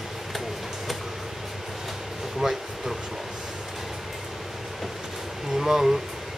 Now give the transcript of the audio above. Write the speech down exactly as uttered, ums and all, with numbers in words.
ご、ろく、ろくまい登録します。にまん。